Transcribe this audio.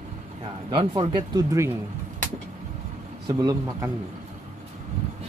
Ya, don't forget to drink sebelum makan mie.